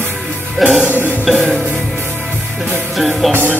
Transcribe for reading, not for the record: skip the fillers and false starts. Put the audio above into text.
Everything through the